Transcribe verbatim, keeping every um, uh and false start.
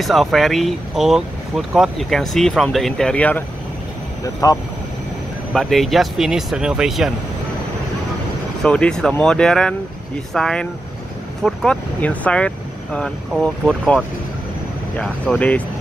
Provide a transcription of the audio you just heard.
Is a very old food court. You can see from the interior, the top, but they just finished renovation. So this is a modern design food court inside an old food court. Yeah, so they.